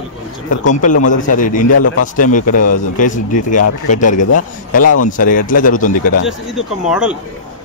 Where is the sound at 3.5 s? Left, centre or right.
Left.